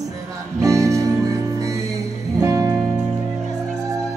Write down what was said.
Said I need you with me.